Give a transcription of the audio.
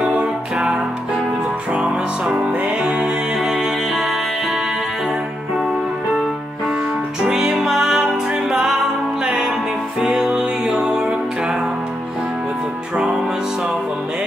Your cup with the promise of a man. Dream up, let me fill your cup with the promise of a man.